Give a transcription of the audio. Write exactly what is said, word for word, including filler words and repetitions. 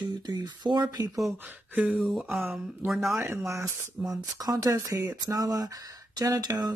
Two, three, four people who um, were not in last month's contest. Hey, it's Nala, Jenna Jones.